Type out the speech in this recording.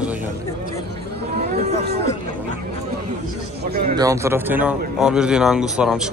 Ekan. Bu yon tarafda yana Aberdeen Anguslar ham.